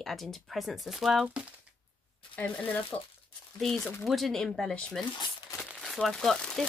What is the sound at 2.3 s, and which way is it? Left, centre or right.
Speech, left.